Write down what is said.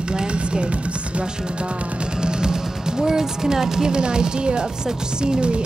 Landscapes rushing by. Words cannot give an idea of such scenery.